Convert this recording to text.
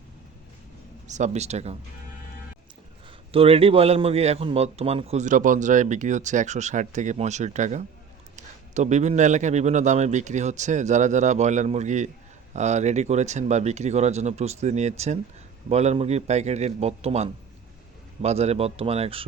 26 টাকা। তো ready broiler মুরগি এখন বর্তমান খুচরা পর্যায়ে বিক্রি হচ্ছে 160 থেকে 65 টাকা। তো বিভিন্ন এলাকায় বিভিন্ন দামে বিক্রি হচ্ছে। যারা যারা ব্রয়লার মুরগি রেডি করেছেন বা বিক্রি করার জন্য প্রস্তুতি নিয়েছেন, ব্রয়লার মুরগির পাইকারি রেট বর্তমান বাজারে বর্তমান 100।